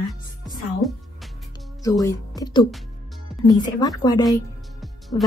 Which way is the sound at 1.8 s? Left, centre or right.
Centre.